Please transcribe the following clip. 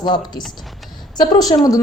Слабкість. Запрошуємо до